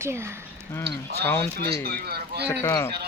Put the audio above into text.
Soundly. Check up.